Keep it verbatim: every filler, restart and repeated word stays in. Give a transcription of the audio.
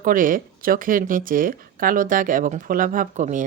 করে চোখের নিচে কালো দাগ এবং ফোলাভাব কমিয়ে।